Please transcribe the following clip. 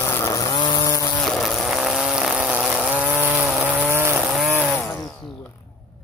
Gade pou wè.